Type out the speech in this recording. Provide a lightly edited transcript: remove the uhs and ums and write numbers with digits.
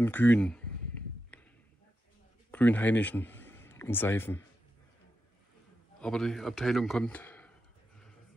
Kühen, Grünhainichen und Seifen. Aber die Abteilung kommt.